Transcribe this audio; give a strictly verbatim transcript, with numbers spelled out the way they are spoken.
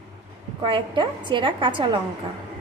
কয়েকটা চেরা কাঁচা লঙ্কা।